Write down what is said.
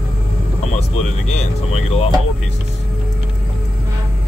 I'm going to split it again, so I'm going to get a lot more pieces.